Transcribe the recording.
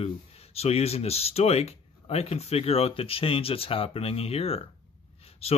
So using the stoich, I can figure out the change that's happening here. So